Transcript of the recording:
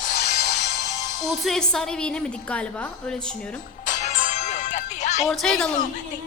Ultra efsanevi yenemedik galiba. Öyle düşünüyorum. Ortaya dalalım.